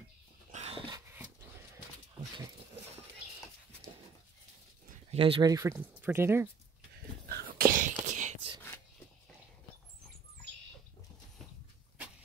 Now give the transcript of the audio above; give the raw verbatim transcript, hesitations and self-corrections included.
Okay. Are you guys ready for, for dinner? Okay, kids.